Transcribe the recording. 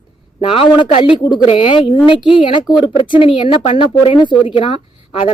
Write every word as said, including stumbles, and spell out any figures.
நான் உனக்கு அள்ளி கொடுக்குறேன், இன்னைக்கு எனக்கு ஒரு பிரச்சனை, நீ என்ன பண்ண போறேன்னு சோதிக்கிறான். அதை.